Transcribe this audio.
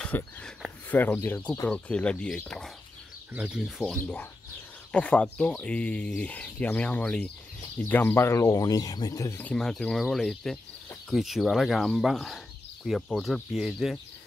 Ferro di recupero che è là dietro, laggiù in fondo. Ho fatto i, chiamiamoli i gambarloni, chiamate come volete. Qui ci va la gamba, qui appoggio il piede.